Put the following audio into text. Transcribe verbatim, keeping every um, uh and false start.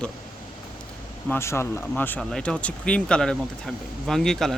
মাশাআল্লাহ মাশাআল্লাহ। এটা হচ্ছে ক্রিম কালারের মধ্যে থাকবে, ভাঙ্গি কালার।